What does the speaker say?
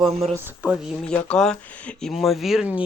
Вам розповім, яка ймовірність.